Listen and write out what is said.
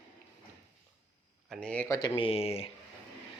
อันนี้ก็จะมี